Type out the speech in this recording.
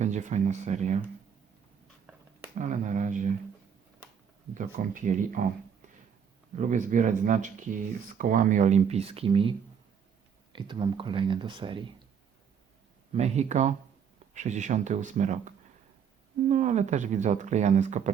Będzie fajna seria. Ale na razie do kąpieli. O, lubię zbierać znaczki z kołami olimpijskimi. I tu mam kolejne do serii. Mexico, 68 rok. No ale też widzę odklejany z koperty.